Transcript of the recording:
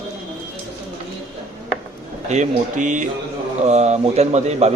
हे मोत्यांमध्ये 22.